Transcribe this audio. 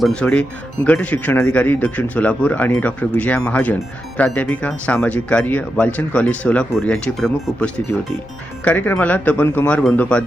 बनसोडे, गट शिक्षणाधिकारी, दक्षिण सोलापूर आणि डॉक्टर विजया महाजन, प्राध्यापिका, सामाजिक कार्य, वालचंद कॉलेज, सोलापूर यांची प्रमुख उपस्थिती होती. कार्यक्रमाला तपन कुमार बंदोपाध्याय.